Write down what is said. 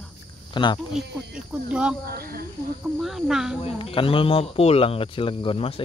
Kenapa? Ikut-ikut dong. Mau kemana? Kan mau pulang ke Cilegon, masa.